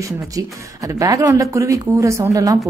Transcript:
வச்சு அது பேக்ரவுண்டில் குருவி கூற சவுண்டெல்லாம்.